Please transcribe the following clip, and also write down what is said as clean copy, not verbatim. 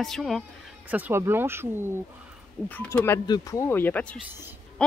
Hein, que ça soit blanche ou plutôt mat de peau, il n'y a pas de souci.